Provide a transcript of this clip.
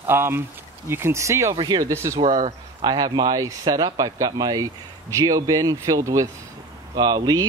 You can see over here, this is where I have my setup. I've got my GeoBin filled with leaves.